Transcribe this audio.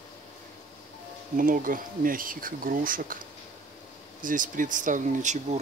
Много мягких игрушек. Здесь представлены.